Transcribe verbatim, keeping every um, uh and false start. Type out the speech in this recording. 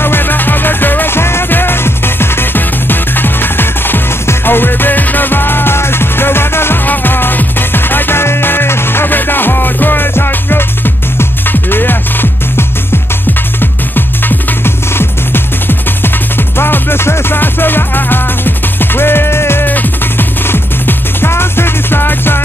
When the other girls have it. Oh, we bring the vibes, the one along. Again, with the hardcore jungle. Yes. From the stress I surround, we come to destruction.